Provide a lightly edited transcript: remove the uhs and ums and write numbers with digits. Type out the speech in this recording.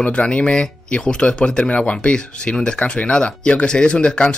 Otro anime y justo después de terminar One Piece, sin un descanso ni nada. Y aunque se diese un descanso